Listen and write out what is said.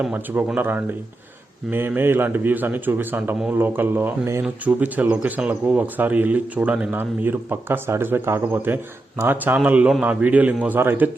మర్చిపోకుండా రండి. మేమే ఇలాంటి వ్యూస్ అన్ని చూపిస్తుంటాము లోకల్లో. నేను చూపించే లొకేషన్లకు ఒకసారి వెళ్ళి చూడండి. మీరు పక్కా సాటిస్ఫై కాకపోతే నా ఛానల్లో నా వీడియోలు ఇంకోసారి అయితే.